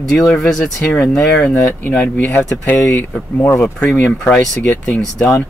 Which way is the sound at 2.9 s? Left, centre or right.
Left.